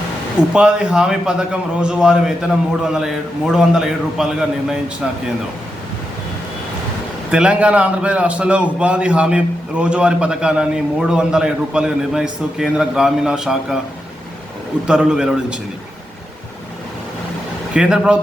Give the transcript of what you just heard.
ఉపాధి హామీ పథకం రోజువారీ వేతనం 307 రూపాయలుగా నిర్ణయించిన కేంద్రం. తెలంగాణ, ఆంధ్రప్రదేశ్ రాష్ట్రాల్లో ఉపాధి హామీ రోజువారీ పథకాన్ని 307 రూపాయలుగా నిర్ణయిస్తూ కేంద్ర గ్రామీణ శాఖ ఉత్తర్వులు వెలువరించింది. కేంద్ర ప్రభుత్వం.